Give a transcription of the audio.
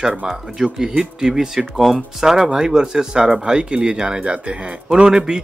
शर्मा, जो कि hit TV sitcom Sarabhai versus Sarabhai के लिए जाने जाते हैं, उन्होंने बी।